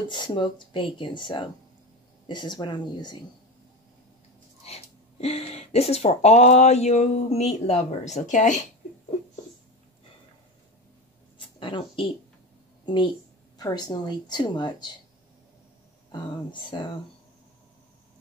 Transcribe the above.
Smoked bacon, so this is what I'm using. This is for all you meat lovers, okay? I don't eat meat personally too much, so.